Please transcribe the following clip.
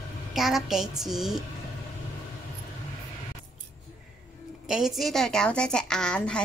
加粒杞子。杞子對狗仔隻眼係。